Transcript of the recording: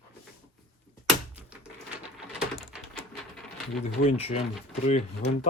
Відгвинчуємо три гвинта.